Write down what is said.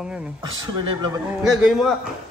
Lang yan eh. Ah, super life lang ba? Nga, gawin mo nga.